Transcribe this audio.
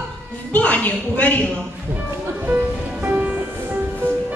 В бане угорела.